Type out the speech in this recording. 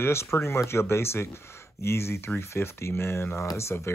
It's pretty much your basic Yeezy 350, man. It's a very